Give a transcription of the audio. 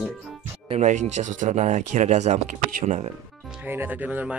Jdem na jižní část ostrova na nějaký hrady a zámky, pičo, nevím. Hej, ne, tak jdeme normálně.